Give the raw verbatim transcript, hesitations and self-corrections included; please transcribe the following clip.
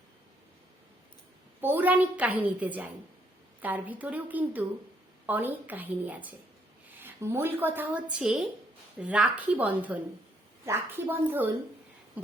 পৌরাণিক কাহিনীতে যাই, তার ভিতরেও কিন্তু অনেক কাহিনী আছে। মূল কথা হচ্ছে রাখি বন্ধন। রাখি বন্ধন।